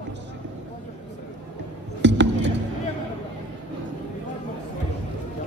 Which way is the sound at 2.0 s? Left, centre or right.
Right.